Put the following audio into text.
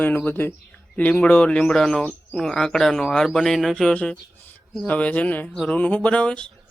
એનું બધું લીમડાનો આંકડાનો હાર બનાવી નાખ્યો છે. હવે છે ને રૂનું શું બનાવે છે?